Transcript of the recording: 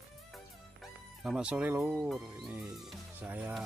Selamat sore lur, ini saya.